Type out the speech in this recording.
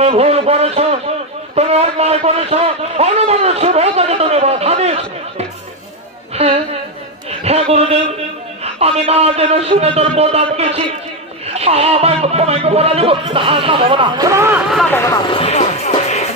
ভুল করেছো, তুমি অন্যায় করেছো, হনুমানের শুভ কাজে তুমি বাধা দিয়েছো। হ্যাঁ হ্যাঁ গুরুদেব, আমি না জেনে শুনে তোর পদ আটকেছি। আমায় বলা যাব না, না বাবা, না, না বাবা, না।